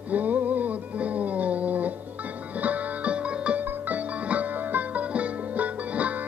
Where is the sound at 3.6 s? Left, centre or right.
Right.